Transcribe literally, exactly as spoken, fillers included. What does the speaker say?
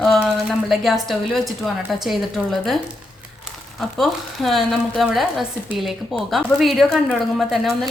നമ്മുടെ ഗ്യാസ് സ്റ്റൗവിൽ വെച്ചിട്ടുമാണ് കേട്ടോ ചെയ്തിട്ടുള്ളത്. അപ്പോൾ നമുക്ക് നമ്മുടെ റെസിപ്പിയിലേക്ക് പോകാം. അപ്പോൾ വീഡിയോ കണ്ടു തുടങ്ങുമ്പോൾ തന്നെ ഒന്ന്